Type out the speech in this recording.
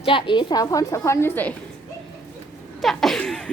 จ้าเอสาวพรสาวพรอยู่ไส จ้า